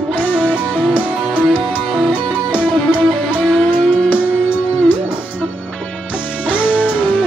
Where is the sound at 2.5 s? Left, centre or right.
Right.